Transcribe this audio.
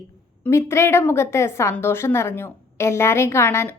മിത്രയുടെ മുഖത്ത് സന്തോഷം നിറഞ്ഞു. എല്ലാരെയും കാണാൻ.